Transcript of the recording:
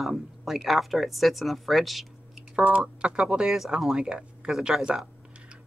Like after it sits in the fridge for a couple days, I don't like it because it dries out.